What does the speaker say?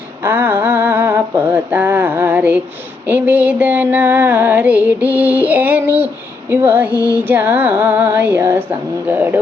આપતા રે. એ વેદના રેઢી એની વહી જાય સંગડો.